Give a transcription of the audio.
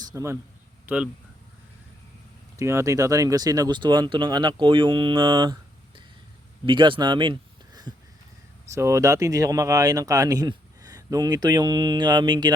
Naman, 12. Ito yung ating tatanim kasi nagustuhan to ng anak ko yung bigas namin. So dati hindi siya kumakain ng kanin. Nung ito yung aming